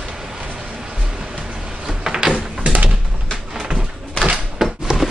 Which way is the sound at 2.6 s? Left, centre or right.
Right.